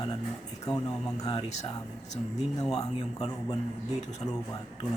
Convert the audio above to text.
Mo, ikaw nawa maghari sa amin. Sundin nawa ang iyong kalooban mo dito sa lupa tulad.